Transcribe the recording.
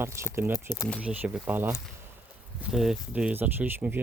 Twardsze, tym lepsze, tym dłużej się wypala. Gdy zaczęliśmy